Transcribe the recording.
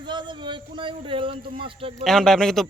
যাওয়া যাবে, ওই কোনায় উঠে এলাম তো মাছটা একবার। এখন ভাই আপনি কিন্তু।